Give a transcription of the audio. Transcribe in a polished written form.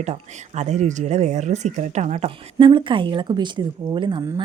കേട്ടോ. അത് രുചിയുടെ വേറൊരു സീക്രട്ടാണ് കേട്ടോ. നമ്മൾ കൈകളൊക്കെ ഉപയോഗിച്ചിട്ട് ഇതുപോലെ നന്നായി.